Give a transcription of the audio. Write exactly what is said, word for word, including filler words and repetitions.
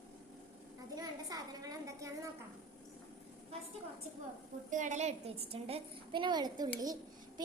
അതിന് വേണ്ട സാധനങ്ങൾ എന്തൊക്കെയാണെന്ന് നോക്കാം. ഫസ്റ്റ് കുറച്ച് പൊ- പൊട്ടുകടല എടുത്ത് വെച്ചിട്ടുണ്ട്. പിന്നെ വെളുത്തുള്ളി.